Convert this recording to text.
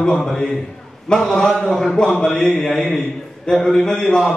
Ugu hambalyeynaya. Mar labaadna waxaan ku hambalyeynayaa inay dee culimadii baa.